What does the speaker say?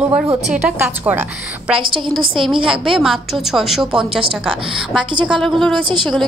Over হচ্ছে এটা কাজ করা। প্রাইসটা কিন্তু সেমই থাকবে, মাত্র 650 টাকা। বাকি যে কালারগুলো রয়েছে সেগুলো।